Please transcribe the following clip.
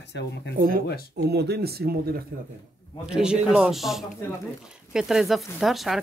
حتى هو ما كنساواش. وموديل نسيه موديل أختي لطيفة. كيجي كلوش فيه طريزه في الظهر، شعر.